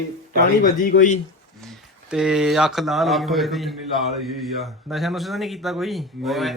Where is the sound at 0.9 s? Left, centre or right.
Left.